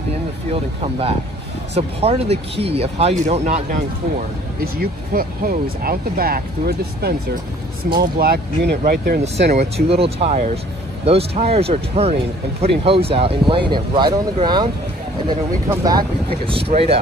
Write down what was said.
The end of the field and come back. So part of the key of how you don't knock down corn is you put hose out the back through a dispenser, small black unit right there in the center with two little tires. Those tires are turning and putting hose out and laying it right on the ground. And then when we come back, we pick it straight up.